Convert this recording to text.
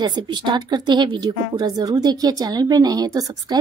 Recipe start करते हैं। Video को पूरा ज़रूर देखिए, चैनल पे नए हैं तो सब्सक्राइब।